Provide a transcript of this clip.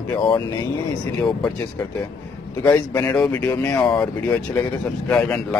पे और नहीं है, इसीलिए वो परचेस करते हैं। तो गाइस बने रहो वीडियो में, और वीडियो अच्छे लगे तो subscribe and like.